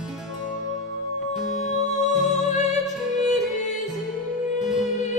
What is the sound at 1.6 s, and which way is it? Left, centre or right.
Music, left.